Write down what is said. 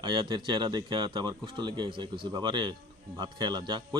আয়াতের চেহারা দেখা তো আমার কষ্ট লেগে গেছে। কইছি বাবারে ভাত খাইলা যা। কই।